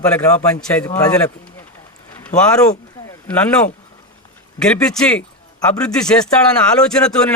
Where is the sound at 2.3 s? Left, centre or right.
Left.